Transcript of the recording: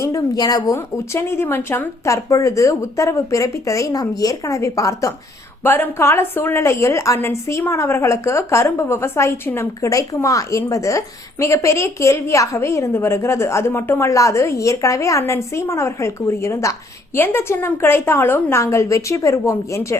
வேண்டும் எனவும் உச்சநீதிமன்றம் தற்பொழுது உத்தரவு பிறப்பித்ததை நாம் ஏற்கனவே பார்த்தோம். வரும் கால சூழ்நிலையில் அண்ணன் சீமான் அவர்களுக்கு கரும்பு விவசாயி சின்னம் கிடைக்குமா என்பது மிகப்பெரிய கேள்வியாகவே இருந்து வருகிறது. அது மட்டுமல்லாது ஏற்கனவே அண்ணன் சீமான் அவர்கள் கூறியிருந்தார், எந்த சின்னம் கிடைத்தாலும் நாங்கள் வெற்றி பெறுவோம் என்று.